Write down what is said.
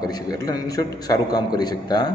કરી શકે, એટલે ઇન શોર્ટ સારું કામ કરી શકતા.